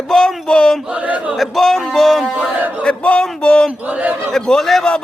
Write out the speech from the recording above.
Bomb bomb bomb bomb bomb bomb Bhole Baba.